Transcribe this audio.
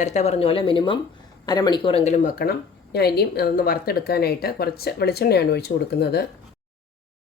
നേരത്തെ പറഞ്ഞ പോലെ മിനിമം അരമണിക്കൂറെങ്കിലും വെക്കണം. ഞാൻ ഇനിയും അതൊന്ന് വറുത്തെടുക്കാനായിട്ട് കുറച്ച് വെളിച്ചെണ്ണയാണ് ഒഴിച്ചു കൊടുക്കുന്നത്.